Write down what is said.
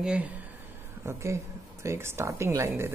Okay, तो एक starting line दे।